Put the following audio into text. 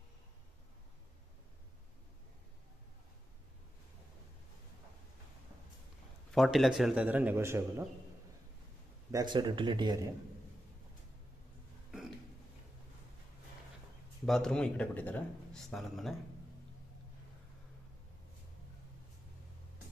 40 lakhs ಹೇಳ್ತಾ ಇದ್ದಾರೆ, negotiable. Back side utility area, bathroom ಈ ಕಡೆ ಕೊಟ್ಟಿದ್ದಾರೆ, ಸ್ನಾನದ ಮನೆ.